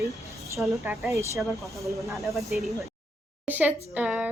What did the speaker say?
চলো টাটা, এসে আবার কথা বলবো, নাহলে আবার দেরি হয়ে। এসে।